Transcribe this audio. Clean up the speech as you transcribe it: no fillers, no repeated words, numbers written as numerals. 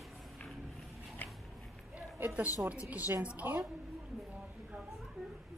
Это шортики женские.